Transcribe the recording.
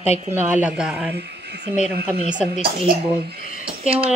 Ko na alagaan. Kasi mayroon kami isang disabled. Kaya wala.